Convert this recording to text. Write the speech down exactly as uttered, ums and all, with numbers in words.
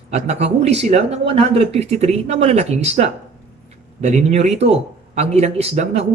At nakahuli sila ng one hundred fifty-three na malalaking isda. Dalhin ninyo rito ang ilang isdang nahuli.